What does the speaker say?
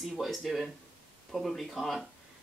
See what it's doing. Probably can't.